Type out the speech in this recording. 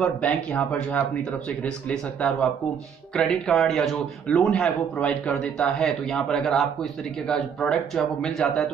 Bank यहाँ पर जो है अपनी तरफ से एक रिस्क ले सकता है और वो आपको क्रेडिट कार्ड या जो लोन है वो प्रोवाइड कर देता है। तो यहाँ पर अगर आपको इस तरीके का प्रोडक्ट जो है वो मिल जाता है तो।